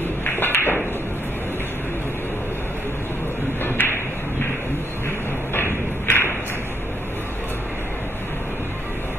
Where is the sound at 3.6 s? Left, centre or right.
Left.